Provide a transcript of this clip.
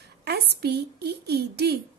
S-P-E-E-D.